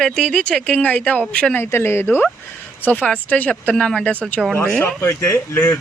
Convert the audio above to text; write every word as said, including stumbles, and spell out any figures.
ప్రతిదీ చెకింగ్ అయితే ఆప్షన్ అయితే లేదు. సో ఫస్ట్ చెప్తున్నామండి అసలు చూడండి. వాట్సాప్ అయితే లేదు.